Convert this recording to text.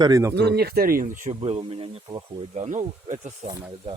Ну, Нектаринов трошки. Нектарин еще был у меня неплохой, да. Ну, это самое, да.